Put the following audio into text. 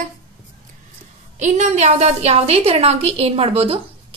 ಇನ್ನೊಂದು ಯಾವುದೇ ತೆರನಾಗಿ ಏನ್ ಮಾಡ್ಬೋದು?